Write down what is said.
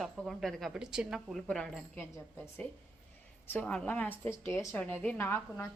చప్పగా ఉంటుంది కాబట్టి చిన్న పులుపు రావడానికి అని చెప్పేసి. సో అల్లం వేస్తే టేస్ట్ అనేది నాకు.